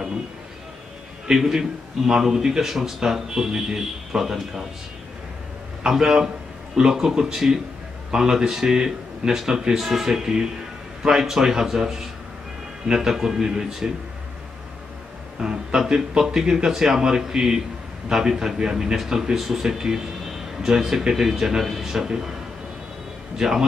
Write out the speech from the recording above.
এগুলি মানবাধিকার সংস্থার কর্মীদের প্রধান কাজ। আমরা লক্ষ্য করছি বাংলাদেশে ন্যাশনাল প্রেস সোসাইটির প্রায় ৬,০০০ নেতাকর্মী রয়েছে। তাদের প্রত্যেকের কাছে আমার একটি দাবি থাকবে, আমি ন্যাশনাল প্রেস সোসাইটির joint secretary general হিসাবে, যে আমাদের।